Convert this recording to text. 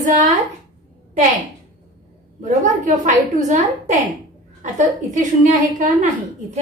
Are 10, बरोबर? किंवा 5 2 are 10. आता इथे शून्य आहे का? नाही. इथे.